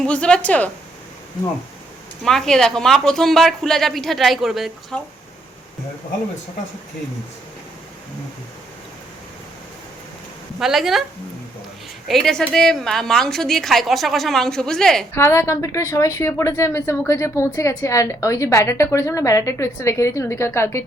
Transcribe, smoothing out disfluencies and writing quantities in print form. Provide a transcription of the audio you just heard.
বুঝতে পারছো? না। মা খেয়ে দেখো, মা প্রথমবার খুলাজা পিঠা ট্রাই করবে, খাও। হ্যাঁ, ভালো বেশ, সটাসট খেয়ে নিচ্ছি। ভালো লাগছে না? এইটার সাথে মাংস দিয়ে খায়, কষা কষা মাংস, বুঝলে? খাওয়া দাওয়া কমপ্লিট করে সবাই শুয়ে পড়েছে। মিস্টার মুখার্জি পৌঁছে গেছে। আর ওই যে ব্যাটারটা করেছিলাম না, ব্যাটারটা একটু এক্সট্রা রেখে দিয়েছি, নদীকা কালকে।